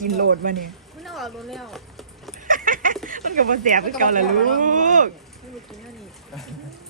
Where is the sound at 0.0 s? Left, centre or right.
Centre.